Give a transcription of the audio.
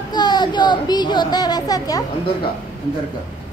का जो बीज होता है वैसा क्या? अंदर का। अंदर का।